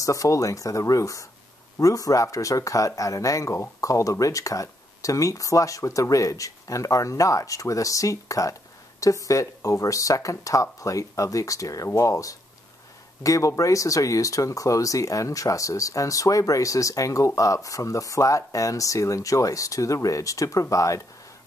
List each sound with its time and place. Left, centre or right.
0.0 s speech: left